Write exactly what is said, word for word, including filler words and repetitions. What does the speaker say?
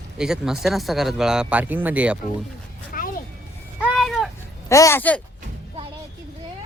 याच्यात मस्त नसता करत बाळा, पार्किंग मध्ये आहे आपण. ए, असे. गाड्या येतील रे.